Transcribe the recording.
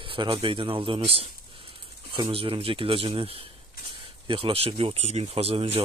Ferhat Bey'den aldığımız kırmızı örümcek ilacını yaklaşık bir 30 gün fazla önce.